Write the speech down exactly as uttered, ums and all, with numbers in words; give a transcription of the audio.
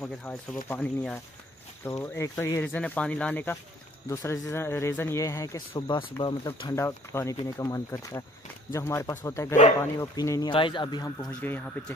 हो गया था, आज सुबह पानी नहीं आया। तो एक तो ये रीज़न है पानी लाने का, दूसरा रीज़न ये है कि सुबह सुबह मतलब ठंडा पानी पीने का मन करता है। जो हमारे पास होता है गर्म पानी वो पीने नहीं। गाइस अभी हम पहुंच गए यहाँ पे।